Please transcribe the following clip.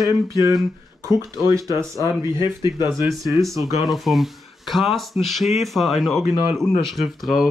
Champion. Guckt euch das an, wie heftig das ist. Hier ist sogar noch vom Carsten Schäfer eine Originalunterschrift drauf.